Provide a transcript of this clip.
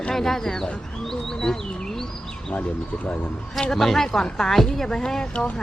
ให้ได้แต่ทำลูกไม่ได้อย่างนี้ มาเดือนมี700กัน ให้ก็ต้องให้ก่อนตายที่จะไปให้เขาหา